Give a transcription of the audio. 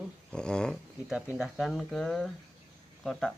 Kita pindahkan ke kotak.